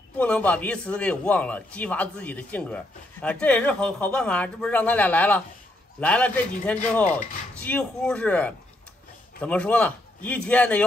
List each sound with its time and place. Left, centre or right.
0.2 s a man's voice: centre